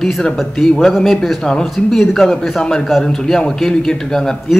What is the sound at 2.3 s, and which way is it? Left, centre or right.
A man's voice, centre.